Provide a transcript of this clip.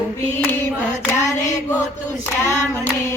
ઊભી બજારે ગોતું શ્યામને.